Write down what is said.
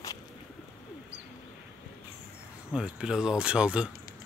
Evet, biraz alçaldı.